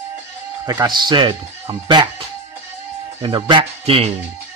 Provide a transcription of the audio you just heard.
Like I said, I'm back in the rap game.